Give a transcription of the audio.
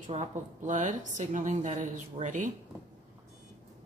Drop of blood signaling that it is ready.